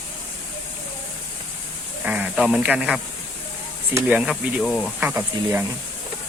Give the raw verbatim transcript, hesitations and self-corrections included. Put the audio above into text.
อ่า ต่อเหมือนกันนะครับ สีเหลืองครับวิดีโอเข้ากับสีเหลือง